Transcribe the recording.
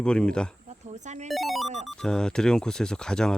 볼입니다. 돌산 왼쪽으로요. 자, 드래곤 코스에서 가장